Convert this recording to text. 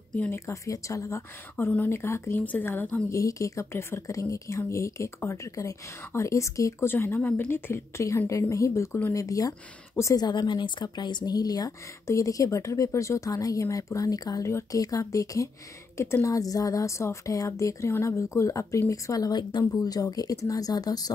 भी उन्हें काफ़ी अच्छा लगा और उन्होंने कहा क्रीम से ज़्यादा तो हम यही केक अब प्रेफर करेंगे कि हम यही केक ऑर्डर करें। और इस केक को जो है ना मैंने 300 में ही बिल्कुल उन्हें दिया, उससे ज़्यादा मैंने इसका प्राइस नहीं लिया। तो ये देखिए बटर पेपर जो था ना ये मैं पूरा निकाल रही हूँ और केक आप देखें कितना ज़्यादा सॉफ्ट है, आप देख रहे हो ना, बिल्कुल आप प्रीमिक्स वाला एकदम भूल जाओगे, इतना ज़्यादा।